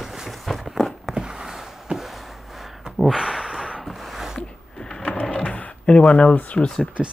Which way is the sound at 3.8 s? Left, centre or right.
Centre.